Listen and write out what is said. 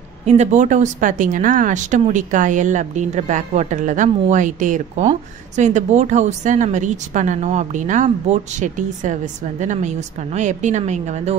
இந்த boat house பார்த்திங்கன்னா அஷ்டமுடி காயல் அப்படின்ற பேக் வாட்டரில் தான் மூவ் ஆகிட்டே இருக்கும். ஸோ இந்த போட் ஹவுஸை நம்ம ரீச் பண்ணணும் அப்படின்னா போட் ஷெட்டி சர்வீஸ் வந்து நம்ம யூஸ் பண்ணோம். எப்படி நம்ம இங்கே வந்து